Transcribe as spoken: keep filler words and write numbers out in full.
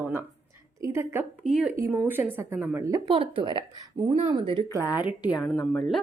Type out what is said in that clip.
തോന്നാം. ഇതൊക്കെ ഈ ഇമോഷൻസൊക്കെ നമ്മളിൽ പുറത്ത് വരാം. മൂന്നാമതൊരു ക്ലാരിറ്റിയാണ് നമ്മളിൽ.